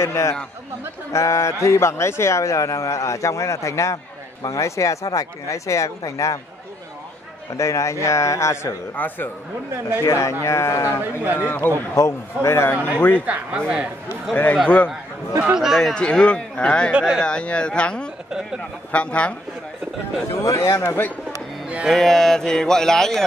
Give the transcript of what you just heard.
Thi bằng lái xe bây giờ là ở trong đấy là Thành Nam, bằng lái xe sát hạch lái xe cũng Thành Nam. Còn đây là anh A Sử. A Sử. Kia là anh Hùng, đây là anh Huy, đây là anh Vương, và đây là chị Hương. Đấy, đây là anh Thắng, Phạm Thắng. Còn em là Vịnh. Thì gọi lái.